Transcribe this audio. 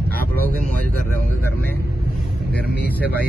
आप लोग भी मौज कर रहे होंगे घर में, गर्मी से भाई।